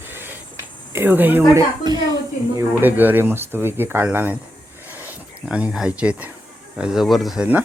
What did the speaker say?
हे बघा, एवढे एवढे गरे मस्तपैकी काढला नाहीत आणि खायचे आहेत. काय जबरदस्त आहेत ना.